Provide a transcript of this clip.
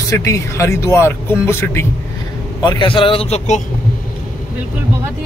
City Haridwar, कुंभ city. और कैसा लग रहा तुम सबको? बिल्कुल बहुत ही।